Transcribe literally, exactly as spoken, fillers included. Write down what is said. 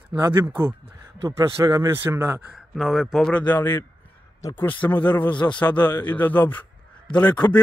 nadimku. Tu pre svega mislim na, na ove povrede, ali da krstimo drvo za sada ide dobro. Daleko bilo.